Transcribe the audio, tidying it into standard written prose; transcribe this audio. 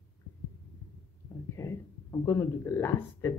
Okay, I'm going to do the last step.